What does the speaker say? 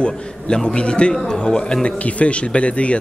La mobilité، هو انك كيفاش البلدية.